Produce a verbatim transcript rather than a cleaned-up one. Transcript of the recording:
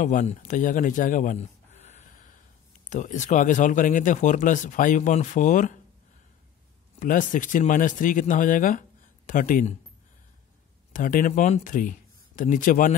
One, तो ये आएगा नीचे आएगा वन। तो इसको आगे सॉल्व करेंगे तो four plus five upon four plus sixteen minus three कितना हो जाएगा thirteen, thirteen upon three. तो नीचे वन।